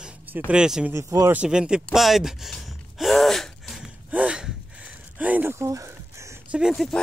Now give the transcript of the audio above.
73, 74, 75. Ay, nako. 75.